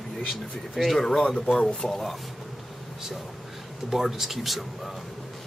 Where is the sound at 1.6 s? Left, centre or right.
Centre.